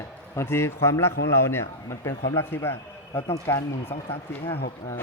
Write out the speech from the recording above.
บางทีความรักของเราเนี่ยมันเป็นความรักที่ว่าเราต้องการ1 2 3 4 5 6